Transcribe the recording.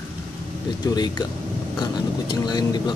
Dia curiga kan ada kucing lain di belakang.